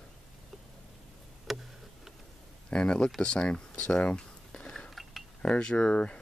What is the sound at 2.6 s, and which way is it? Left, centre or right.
Speech, centre.